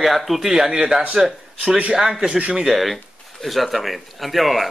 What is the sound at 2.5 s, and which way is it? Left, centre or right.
Speech, centre.